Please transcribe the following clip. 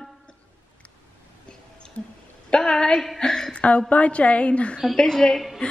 Bye. Oh, bye, Jane. I'm busy.